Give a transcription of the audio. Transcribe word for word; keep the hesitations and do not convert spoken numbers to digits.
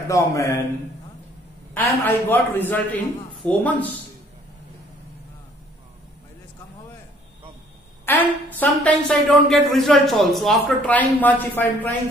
Abdomen, and I got result in four months. Mileage कम हवे। And sometimes I don't get results also. After trying much, if I'm trying.